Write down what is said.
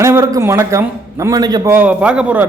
அனைவருக்கும் வணக்கம். நம்ம இன்னைக்கு பார்க்க போகிற